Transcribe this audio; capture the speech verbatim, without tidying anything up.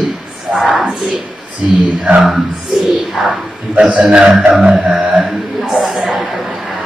สามสิบ สี่ธรรม สี่ธรรม วิปัสสนากรรมฐาน วิปัสสนากรรมฐาน